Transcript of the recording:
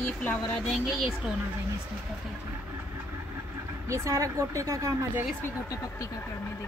ये फ्लावर आ जाएंगे, ये स्टोन आ जाएंगे इसके ऊपर। देखिए ये सारा गोटे का काम आ जाएगा, इसमें गोटे पत्ती का काम है।